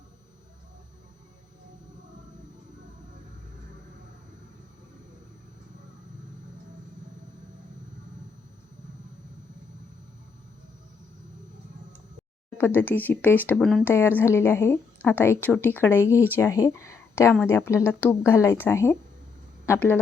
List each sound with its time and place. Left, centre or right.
12.5 s speech: centre